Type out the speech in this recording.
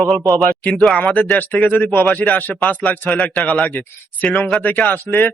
সকল প্রবাস, কিন্তু আমাদের দেশ থেকে যদি প্রবাসীরা আসে 5 লাখ 6 লাখ টাকা লাগে। শ্রীলঙ্কা থেকে আসলে।